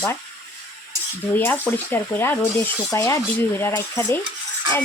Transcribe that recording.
আবার ধুইয়া পরিষ্কার করে রোদে শুকাইয়া ডিবি হইরা রাখা দেই।